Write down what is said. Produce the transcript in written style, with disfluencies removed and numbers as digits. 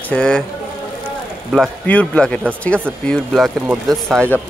হচ্ছে black, pure black এটা, ঠিক আছে? পিওর ব্ল্যাকের মধ্যে সাইজ।